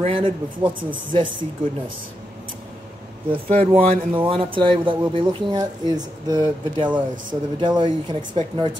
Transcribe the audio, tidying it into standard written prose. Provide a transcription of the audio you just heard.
Rounded with lots of zesty goodness. The third wine in the lineup today that we'll be looking at is the Verdelho. So the Verdelho, you can expect notes